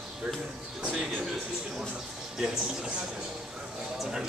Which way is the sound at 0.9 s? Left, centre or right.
Centre.